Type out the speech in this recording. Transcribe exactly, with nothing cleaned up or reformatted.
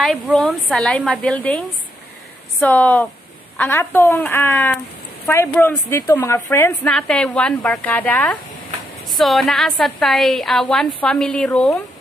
Five rooms sa Lima Buildings. So, ang atong uh, five rooms dito mga friends, naa tay one barkada. So, naa sad tay uh, one family room.